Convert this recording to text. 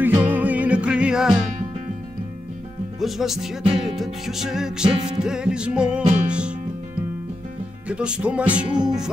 Είναι κρύα, πως βαστιέται τέτοιος εξευτελισμός και το στόμα σου.